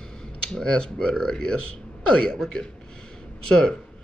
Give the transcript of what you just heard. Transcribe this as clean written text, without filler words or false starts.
That's better, I guess. Oh yeah, we're good. So,